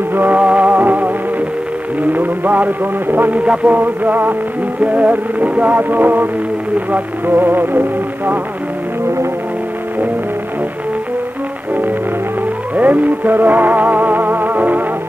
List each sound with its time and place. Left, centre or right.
0.1 s music: right
2.1 s speech: right
3.4 s a sound: right
6.9 s music: right
12.7 s music: right